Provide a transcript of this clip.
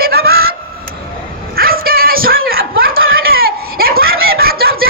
অভিভাবক আজকে বর্তমানে এ কর্মী বান্ধব যে।